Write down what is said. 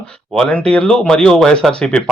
వాలంటీర్లు మరియు వైఎస్ఆర్సీపీ.